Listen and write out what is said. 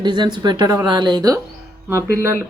Designs పెట్టడం రాలేదు. మా పిల్లలు.